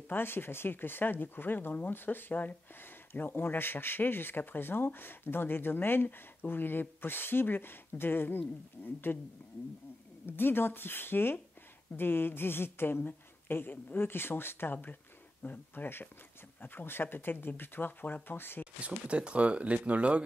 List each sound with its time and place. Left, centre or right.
0.1 s speech: left
18.8 s speech: right